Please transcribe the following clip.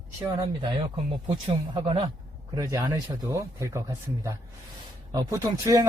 시원합니다. 에어컨 뭐 보충하거나 그러지 않으셔도 될 것 같습니다. 보통 주행